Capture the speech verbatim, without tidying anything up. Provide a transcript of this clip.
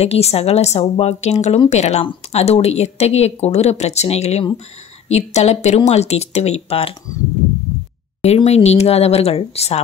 விலகி சகல சௌபாக்கியங்களும் பெறலாம். அதோடு எத்தகைய கொடூர பிரச்சனைகளையும் இத்தல பெருமாள் தீர்த்து வைப்பார். ஏழ்மை நீங்காதவர்கள்.